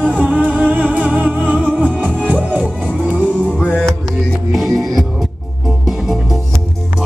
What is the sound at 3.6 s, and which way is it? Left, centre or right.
Music, left.